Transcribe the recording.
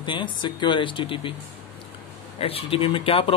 हैं secure HTTP। HTTP में क्या।